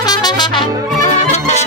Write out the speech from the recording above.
(no speech)